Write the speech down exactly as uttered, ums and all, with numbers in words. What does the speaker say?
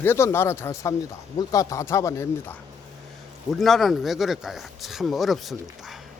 그래도 나라 잘 삽니다. 물가 다 잡아냅니다. 우리나라는 왜 그럴까요? 참 어렵습니다.